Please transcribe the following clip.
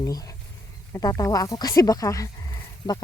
Natatawa ako kasi baka.